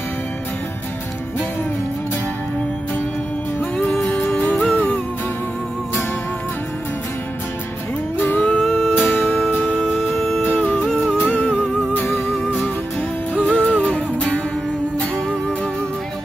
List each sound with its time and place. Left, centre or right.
4.0 s music: left
8.2 s music: left
8.5 s music: centre
9.0 s music: left
9.8 s music: centre
10.4 s music: left